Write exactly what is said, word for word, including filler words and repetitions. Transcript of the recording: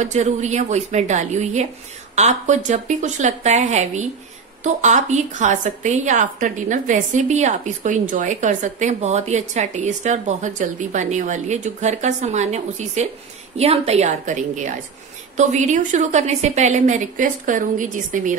जरूरी है, वो इसमें डाली हुई है। आपको जब भी कुछ लगता है हैवी तो आप ये खा सकते हैं या आफ्टर डिनर वैसे भी आप इसको एंजॉय कर सकते हैं। बहुत ही अच्छा टेस्ट है और बहुत जल्दी बनने वाली है। जो घर का सामान है उसी से ये हम तैयार करेंगे आज। तो वीडियो शुरू करने से पहले मैं रिक्वेस्ट करूंगी, जिसने मेरा